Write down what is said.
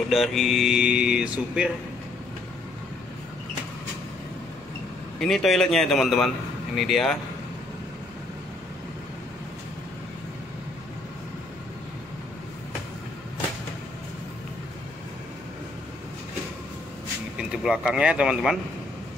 Dari supir. Ini toiletnya teman-teman. Ini dia. Ini pintu belakangnya teman-teman.